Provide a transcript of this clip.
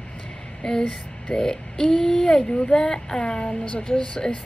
Y ayuda a nosotros.